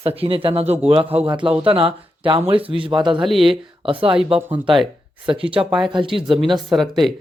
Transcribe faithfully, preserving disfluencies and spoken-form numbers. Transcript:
सखीने त्यांना जो गोळा खाऊ घातला होता ना, त्यामुळेच विषबाधा झालीये असं आईबाप म्हणताय. सखीच्या पायाखालची जमीनच सरकते.